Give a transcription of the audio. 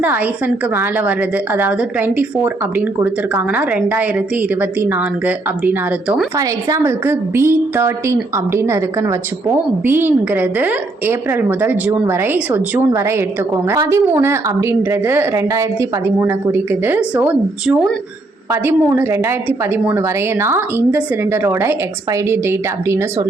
ஐஃபனுக்கு மேலே வர்றது, அதாவது 24 அப்படின்னு கொடுத்துருக்காங்கன்னா 2024 அப்படின்னு அர்த்தம். ஃபார் எக்ஸாம்பிளுக்கு B13 அப்படின்னு இருக்குன்னு வச்சுப்போம். பிங்கிறது ஏப்ரல் முதல் ஜூன் வரை. ஸோ ஜூன் வரை எடுத்துக்கோங்க. 13 அப்படின்றது 2013 குறிக்குது. ஸோ ஜூன் 13 2013 வரையும் தான் இந்த சிலிண்டரோட எக்ஸ்பைரி டேட் அப்படின்னு சொல்லி.